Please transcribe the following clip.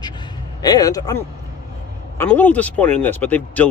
And I'm a little disappointed in this, but they've